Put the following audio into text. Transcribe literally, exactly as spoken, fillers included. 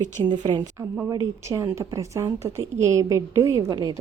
అనిపించింది ఫ్రెండ్స్. అమ్మఒడి ఇచ్చే అంత ప్రశాంతత ఏ బెడ్ ఇవ్వలేదు.